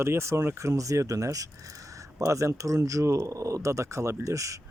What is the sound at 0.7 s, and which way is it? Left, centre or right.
Speech, right.